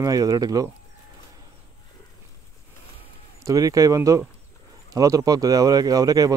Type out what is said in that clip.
ಆಗಿದೆ ರೇಟ್ಗಳು. ತೊಗರಿಕಾಯಿ ಬಂದು 40 ರೂಪಾಯಿ ಆಗ್ತದೆ. ಅವರೆಕಾಯಿ.